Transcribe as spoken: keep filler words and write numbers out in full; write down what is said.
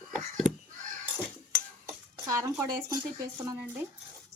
కారం కూడా వేసుకుని తిప్పేసుకున్నానండి.